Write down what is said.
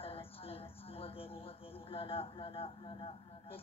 መቼ ወገኔ ይጉላላ።